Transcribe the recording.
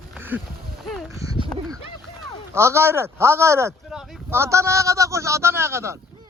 Ha gayret, ha gayret. Adana'ya kadar koş, Adana'ya kadar.